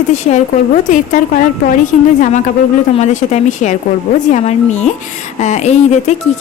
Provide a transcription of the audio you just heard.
Share করব। তো ইফতার করার পরই কিন্তু জামা কাপড়গুলো তোমাদের সাথে আমি শেয়ার করব যে আমার মেয়ে এই ঈদেতে কী।